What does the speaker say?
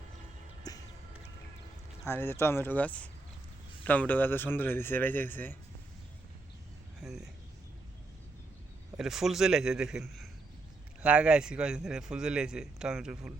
আর এই যে টমেটো গাছ, টমেটো গাছ সুন্দর হয়ে গেছে, বেঁচে গেছে। এটা ফুল চলে আসে দেখেন, লাগাইছি কয়েকদিন ধরে, ফুল চলে আসে টমেটোর ফুল।